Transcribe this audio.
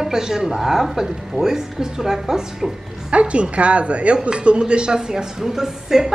Para gelar, para depois misturar com as frutas. Aqui em casa eu costumo deixar assim as frutas separadas.